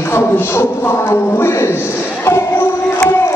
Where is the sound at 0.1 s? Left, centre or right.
Left.